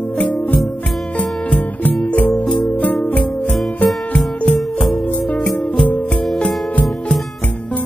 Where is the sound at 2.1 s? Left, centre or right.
Left.